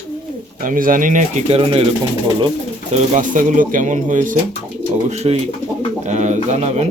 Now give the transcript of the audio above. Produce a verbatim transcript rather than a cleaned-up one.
আমি জানি না কী কারণে এরকম হলো, তবে বাচ্চাগুলো কেমন হয়েছে অবশ্যই জানাবেন।